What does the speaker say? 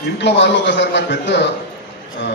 ఇంట్లో వాళ్ళు ఒకసారి నాకు పెద్ద.